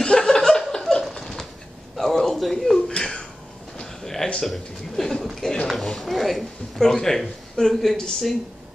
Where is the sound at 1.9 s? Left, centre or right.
Centre.